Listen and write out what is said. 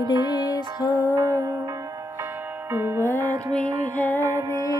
Is hope. What we have.